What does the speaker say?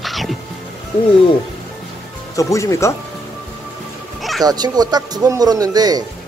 오, 저 보이십니까? 자, 친구가 딱 두 번 물었는데.